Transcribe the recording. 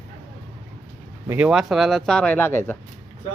मग हे वासराला चारायला लागायचा.